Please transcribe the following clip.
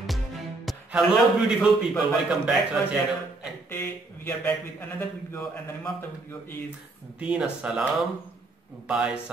Hello beautiful people, welcome back to our channel. And today we are back with another video, and the name of the video is Deen Assalam by.